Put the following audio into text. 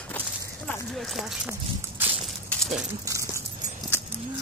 Det might be a Damn.